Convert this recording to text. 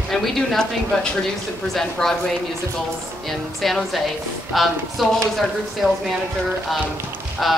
And we do nothing but produce and present Broadway musicals in San Jose. Soho is our group sales manager.